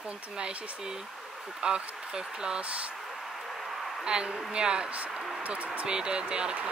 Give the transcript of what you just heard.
Rond de meisjes die groep 8, brugklas en ja, tot de tweede, derde klas.